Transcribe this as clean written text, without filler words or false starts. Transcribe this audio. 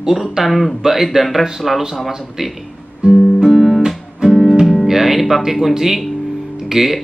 Urutan bait dan ref selalu sama seperti ini. Ya, ini pakai kunci G,